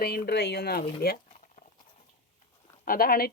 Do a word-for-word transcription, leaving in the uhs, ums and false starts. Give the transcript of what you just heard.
അത്രയും ഡ്രൈ ഒന്നും ആവില്ല. അതാണ്.